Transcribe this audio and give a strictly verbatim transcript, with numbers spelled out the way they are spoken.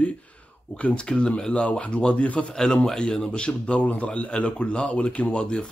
وكنتكلم على واحد الوظيفة في اله معينة، ماشي بالضرورة نهضر على الاله كلها، ولكن وظيفة.